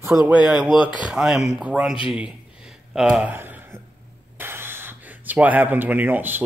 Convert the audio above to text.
For the way I look, I am grungy. It's what happens when you don't sleep.